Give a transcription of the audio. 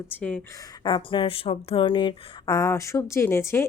হচ্ছে আপনার সব ধরনের সবজি এনেছে।